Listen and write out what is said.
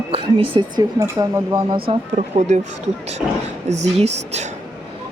Місяців, напевно, два назад проходив тут з'їзд.